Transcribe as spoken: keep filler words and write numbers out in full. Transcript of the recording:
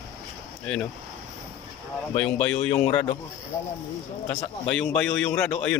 Ayun oh. Bayong-bayo yung rad oh. Kasa bayong-bayo yung rad oh. Ayun.